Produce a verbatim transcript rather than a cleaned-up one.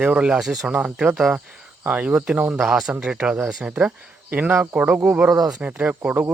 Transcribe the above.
ದೇವರಲ್ಲಿ ಆಶಿಸೋಣ ಅಂತ ಹೇಳ್ತಾ ಆ, ಇವತ್ತಿನ ಒಂದು ಹಾಸನ ರೇಟ್ ಹೇಳ್ದೆ ಸ್ನೇಹಿತರೆ. ಇನ್ನು ಕೊಡಗು ಬರೋದ ಸ್ನೇಹಿತರೆ, ಕೊಡಗು.